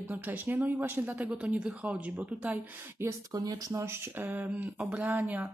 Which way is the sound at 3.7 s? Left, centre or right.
Right.